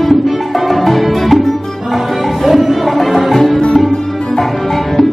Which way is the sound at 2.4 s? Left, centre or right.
Centre.